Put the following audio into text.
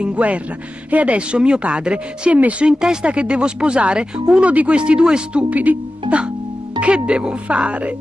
In guerra e adesso mio padre si è messo in testa che devo sposare uno di questi due stupidi. Ah, che devo fare?